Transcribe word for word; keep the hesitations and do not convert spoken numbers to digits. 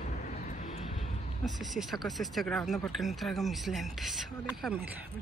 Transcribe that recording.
No sé si esta cosa esté grabando porque no traigo mis lentes. Oh, déjame.